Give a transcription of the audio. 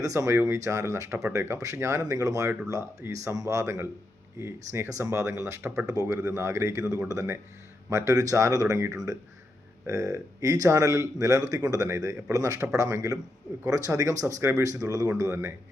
സമയവും ഈ ചാനൽ നഷ്ടപ്പെട്ടേക്കാം. പക്ഷെ ഞാനും നിങ്ങളുമായിട്ടുള്ള ഈ സംവാദങ്ങൾ, ഈ സ്നേഹസംവാദങ്ങൾ നഷ്ടപ്പെട്ടു പോകരുതെന്ന് ആഗ്രഹിക്കുന്നത് കൊണ്ട് തന്നെ മറ്റൊരു ചാനൽ തുടങ്ങിയിട്ടുണ്ട്. ഈ ചാനലിൽ നിലനിർത്തിക്കൊണ്ട് തന്നെ, ഇത് എപ്പോഴും നഷ്ടപ്പെടാമെങ്കിലും കുറച്ചധികം സബ്സ്ക്രൈബേഴ്സ് ഇതുള്ളത് കൊണ്ട് തന്നെ.